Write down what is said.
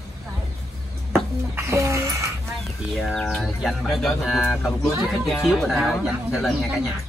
Thì danh bạn công chút chút xíu là danh sẽ lên nha cả nhà.